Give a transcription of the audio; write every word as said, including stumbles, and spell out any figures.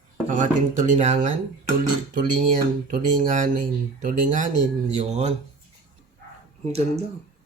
Ang ating tulinangan, tuli, tulingan, tulinganin, tulinganin, yon. Ang ganda.